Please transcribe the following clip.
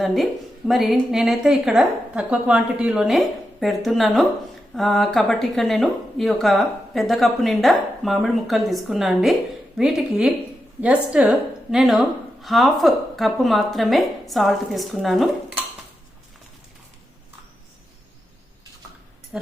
అండి. మరి నేనైతే ఇక్కడ తక్కువ క్వాంటిటీలోనే పెడుతున్నాను కాబట్టి ఇక్కడ నేను ఈ యొక్క పెద్ద కప్పు నిండా మామిడి ముక్కలు తీసుకున్నా అండి. వీటికి జస్ట్ నేను హాఫ్ కప్పు మాత్రమే సాల్ట్ తీసుకున్నాను.